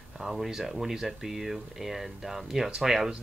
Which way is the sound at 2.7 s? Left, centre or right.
Centre.